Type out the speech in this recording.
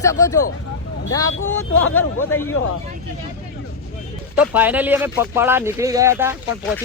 શકો છો, નાકુ તો આગળ ઉભો થઈ ગયો. તો ફાઇનલી અમે પગપાળા નીકળી ગયા હતા, પણ પહોંચી.